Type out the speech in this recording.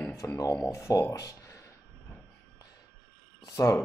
N for normal force. So